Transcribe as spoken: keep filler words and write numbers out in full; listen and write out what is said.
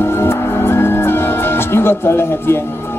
És nyugodtan lehet ilyen.